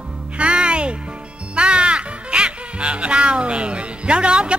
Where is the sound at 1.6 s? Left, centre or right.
Right.